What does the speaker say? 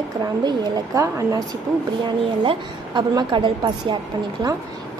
கிராம்பு, ஏலக்காய், அன்னாசிப்பூ, பிரியாணி இலை, அப்புறமா கடல் பாசி ஆட் பண்ணிக்கலாம்.